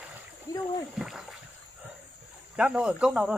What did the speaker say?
Đi đâu rồi? Chắc nó ở cốc nào rồi.